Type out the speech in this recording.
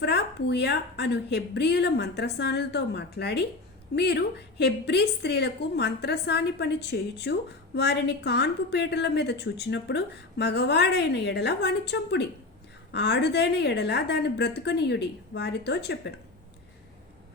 షిఫ్రా, పూయా అను హెబ్రీయుల మంత్రసానులతో మాట్లాడి, మీరు హెబ్రీ స్త్రీలకు మంత్రసాని పని చేయుచు వారిని కాన్పు పీటల మీద చూచినప్పుడు మగవాడైన ఎడల వాని చంపుడి, ఆడుదైన ఎడల దాని బ్రతుకనీయుడి వారితో చెప్పెను.